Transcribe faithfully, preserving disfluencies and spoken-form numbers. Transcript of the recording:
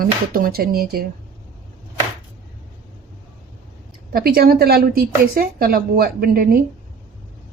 Mami potong macam ni aja. Tapi jangan terlalu tipis eh kalau buat benda ni.